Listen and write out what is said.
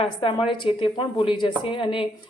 Pasta મળે છે તે પણ ભૂલી જશે અને.